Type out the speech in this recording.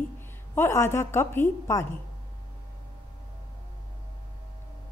और आधा कप ही पानी।